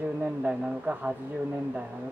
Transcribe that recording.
年代なのか80年代なの。